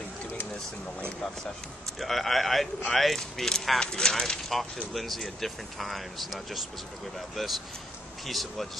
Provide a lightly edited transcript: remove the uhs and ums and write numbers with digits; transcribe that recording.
Doing this in the lame duck session? Yeah, I'd be happy, and I've talked to Lindsey at different times, not just specifically about this piece of legislation.